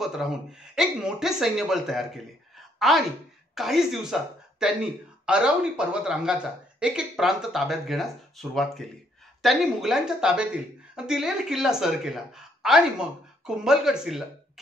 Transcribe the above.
राहून एक मोठे सैन्यबळ तयार केले आणि काहीच दिवसात त्यांनी अरावली पर्वतरांगाचा एक एक प्रांत ताब्यात घेण्यास सुरुवात केली. त्यांनी मुघलांच्या ताब्यातील दिलेर किल्ला सर केला आणि मग कुंभलगड.